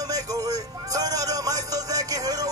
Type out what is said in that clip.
Make a way. Turn up the mic so I can hear the.